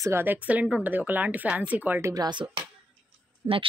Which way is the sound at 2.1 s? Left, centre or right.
Right.